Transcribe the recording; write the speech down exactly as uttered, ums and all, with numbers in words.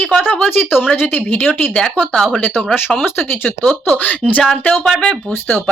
কথা বলছি, তোমরা যদি ভিডিওটি দেখো তাহলে তোমরা সমস্ত কিছু তথ্য জানতেও পারবে, বুঝতেও পারবে।